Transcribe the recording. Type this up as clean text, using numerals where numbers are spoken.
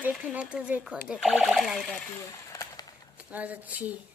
देखना तो देखो देखो इधर लाइट आती है बहुत अच्छी।